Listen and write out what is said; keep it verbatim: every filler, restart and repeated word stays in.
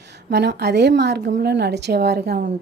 మనం అదే మార్గంలో నడిచేవారుగా ఉంటాం.